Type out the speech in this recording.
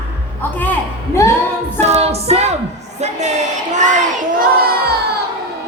โอเคหนึ่ง สองสาม เสน่ห์ใกล้ตัว